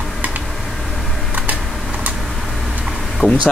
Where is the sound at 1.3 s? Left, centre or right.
Right.